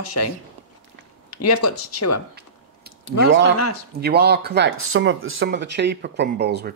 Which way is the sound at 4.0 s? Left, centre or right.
Right.